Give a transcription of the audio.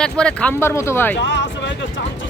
একবারে খাম্বার মতো ভাই। যা আছে ভাই, চামচু।